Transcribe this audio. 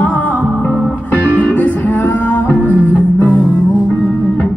In this house, you know.